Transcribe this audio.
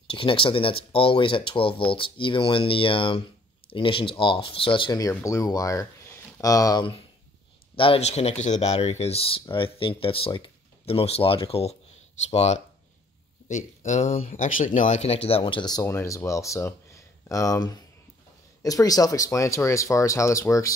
To connect something that's always at 12 volts, even when the ignition's off. So that's going to be your blue wire. That I just connected to the battery because I think that's like the most logical spot. Actually, no, I connected that one to the solenoid as well. So it's pretty self-explanatory as far as how this works.